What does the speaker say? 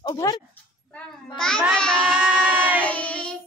Over. Bye bye.